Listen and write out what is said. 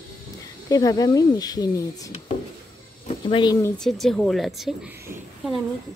তো এভাবে আমি মিশিয়ে নিয়েছি। এবার এর নিচের যে হোল আছে এখানে আমি